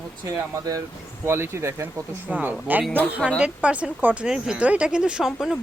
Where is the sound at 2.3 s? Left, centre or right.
Centre.